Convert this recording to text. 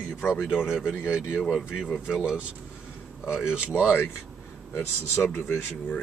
You probably don't have any idea what Viva Villas is like. That's the subdivision we're